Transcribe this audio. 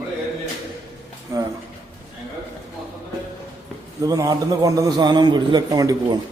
ഇതിപ്പോൾ നാട്ടിൽ നിന്ന് കൊണ്ടുവന്ന സാധനം ഫ്രിഡ്ജിലെക്കാൻ വേണ്ടി പോവാണ്.